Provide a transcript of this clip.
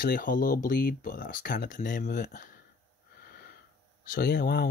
Holobleed, but that's kind of the name of it. So yeah, wow,